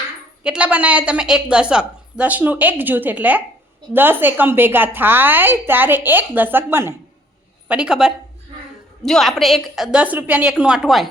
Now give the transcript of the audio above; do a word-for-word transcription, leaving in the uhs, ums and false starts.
કેટલા બનાવ્યા તમે? એક દશક. દસનું એક જૂથ એટલે દસ એકમ ભેગા થાય ત્યારે એક દશક બને. પડી ખબર? જો આપણે એક દસ રૂપિયાની એક નોટ હોય.